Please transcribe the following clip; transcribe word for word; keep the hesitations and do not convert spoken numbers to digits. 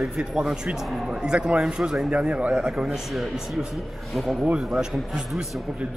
J'avais fait trois vingt-huit, exactement la même chose l'année dernière à Kaunas ici aussi. Donc en gros, voilà, je compte plus douze si on compte les deux.